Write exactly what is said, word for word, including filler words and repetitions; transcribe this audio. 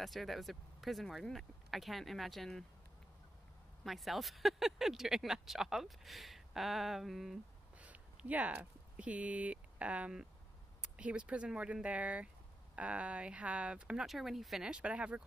That was a prison warden. I can't imagine myself doing that job. Um, yeah, he um, he was prison warden there. I have, I'm not sure when he finished, but I have recorded.